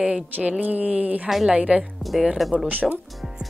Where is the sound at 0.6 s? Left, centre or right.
Right.